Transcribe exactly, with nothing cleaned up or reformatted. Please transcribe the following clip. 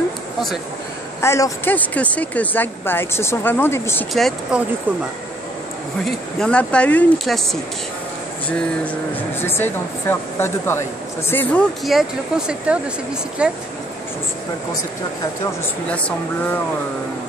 Français. Alors, qu'est-ce que c'est que Zac Bike? Ce sont vraiment des bicyclettes hors du commun. Oui. Il n'y en a pas une classique. J'essaye d'en faire pas deux pareilles. C'est vous qui êtes le concepteur de ces bicyclettes? Je ne suis pas le concepteur créateur, je suis l'assembleur. Euh,